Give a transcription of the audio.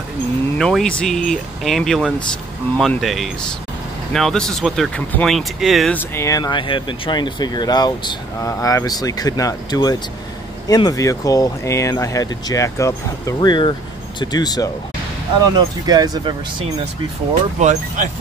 Noisy Ambulance Mondays. Now this is what their complaint is, and I have been trying to figure it out. I obviously could not do it in the vehicle, and I had to jack up the rear to do so. I don't know if you guys have ever seen this before, but I